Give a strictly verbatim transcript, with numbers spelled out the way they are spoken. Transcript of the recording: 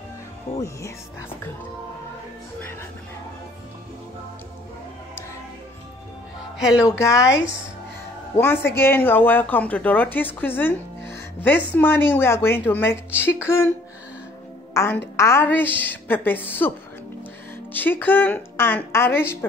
Oh yes, that's good. Hello guys, once again you are welcome to Dorothy's Cuisine. This morning we are going to make chicken and Irish pepper soup. Chicken and Irish pepper.